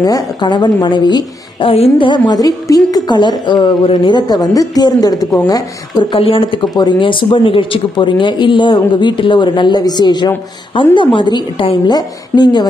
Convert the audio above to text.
கணவன் மனைவி இந்த மாதிரி பிங்க் கலர் ஒரு நிறத்தை வந்து தேர்ந்தெடுத்துக்கோங்க. ஒரு கல்யாணத்துக்கு போறீங்க, சுப நிகழ்ச்சிக்கு போறீங்க, இல்ல உங்க வீட்டுல ஒரு நல்ல விசேஷம், அந்த மாதிரி டைம்ல நீங்க.